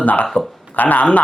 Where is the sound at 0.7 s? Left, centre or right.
Left.